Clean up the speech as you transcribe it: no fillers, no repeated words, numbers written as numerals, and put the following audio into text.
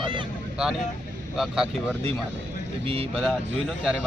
માટે, તો આ ખાખી વર્દી માટે એ બી બધા જોઈ લો ત્યારે.